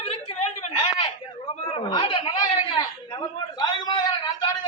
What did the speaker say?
இருக்க வேண்டும் என்று. ஆட நல்லா இருங்க. சாயமாக. நான்.